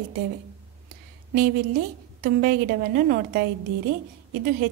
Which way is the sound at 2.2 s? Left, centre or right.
Right.